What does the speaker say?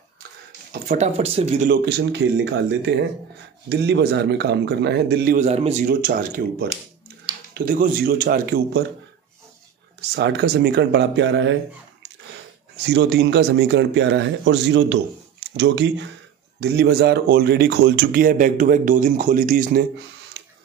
अब फटाफट से विद लोकेशन खेल निकाल देते हैं। दिल्ली बाज़ार में काम करना है, दिल्ली बाज़ार में 04 के ऊपर। तो देखो 04 के ऊपर 60 का समीकरण बड़ा प्यारा है, 03 का समीकरण प्यारा है और 02 जो कि दिल्ली बाज़ार ऑलरेडी खोल चुकी है, back to back 2 दिन खोली थी इसने।